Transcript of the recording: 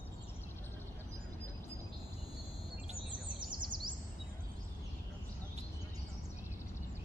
(no speech)